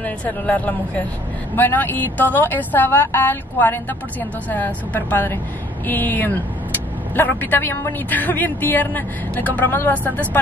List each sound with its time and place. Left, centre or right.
0.0 s a woman's voice: centre